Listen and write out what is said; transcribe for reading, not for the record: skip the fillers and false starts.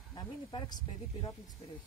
Να μην υπάρξει παιδί πυρόπληκτης περιοχής.